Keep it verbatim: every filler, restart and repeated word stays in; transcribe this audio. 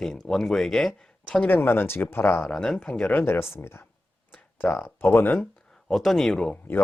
원고에게 천이백만 원 지급하라 라는 판결을 내렸습니다. 자, 법원은 어떤 이유로 이와